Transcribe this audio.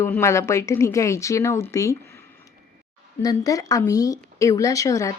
मला पैठणी घ्यायची नव्हती. नंतर आम्ही येवला शहरात.